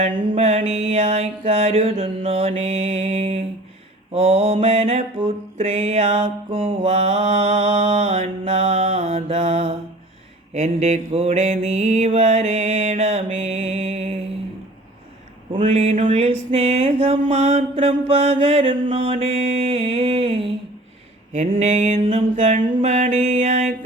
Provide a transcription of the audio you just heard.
കൺമണിയായി കരുതുന്നോനേ, ഓമന പുത്രിയാക്കുവാൻ നാഥ എന്റെ കൂടെ നീ വരേണമേ. ഉള്ളിനുള്ളിൽ സ്നേഹം മാത്രം പകരുന്നോനേ, എന്നെ എന്നും കൺമണിയായി.